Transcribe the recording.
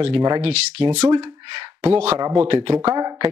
Геморрагический инсульт, плохо работает рука.